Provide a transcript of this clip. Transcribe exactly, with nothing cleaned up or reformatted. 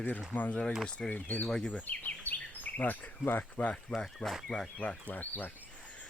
Bir manzara göstereyim, helva gibi. Bak bak bak bak bak bak bak bak bak.